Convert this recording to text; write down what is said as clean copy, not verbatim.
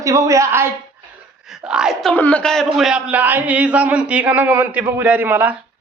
ती बघूया. आईचं म्हणणं काय आहे बघूया आपलं. आई जा म्हणते का नका म्हणते बघूया आधी मला.